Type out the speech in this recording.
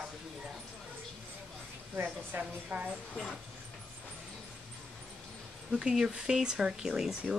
We have the 75? Yeah. Look at your face, Hercules. You